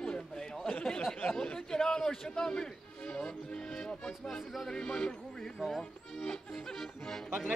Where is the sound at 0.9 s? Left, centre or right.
Centre.